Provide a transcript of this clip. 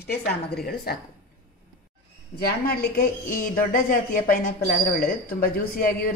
ಇಷ್ಟೇ ಸಾಮಗ್ರಿಗಳು ಸಾಕು. ಜಾಮ್ ಮಾಡಲಿಕ್ಕೆ ಈ ದೊಡ್ಡ ಜಾತಿಯ ಪೈನಾಪಲ್ ಆದರೆ ಒಳ್ಳೆಯದು, ತುಂಬ ಜ್ಯೂಸಿಯಾಗಿಯೂ.